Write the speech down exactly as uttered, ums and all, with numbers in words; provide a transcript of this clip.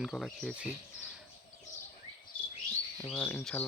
কলা খেয়েছি। এবার ইনশাল্লাহ।